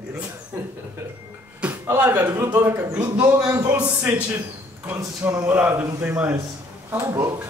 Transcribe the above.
Olha lá, viado, grudou na cabeça. Grudou mesmo. Como você se sente quando você tinha uma namorada e não tem mais? Cala a boca.